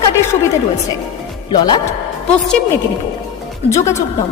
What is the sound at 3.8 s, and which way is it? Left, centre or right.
Speech, centre.